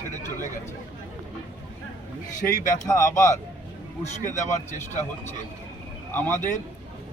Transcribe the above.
ছেড়ে চলে গেছে, সেই ব্যথা আবার উস্কে দেওয়ার চেষ্টা হচ্ছে। আমাদের।